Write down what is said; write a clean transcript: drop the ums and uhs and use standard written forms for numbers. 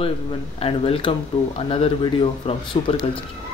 Hello everyone and welcome to another video from Superculture.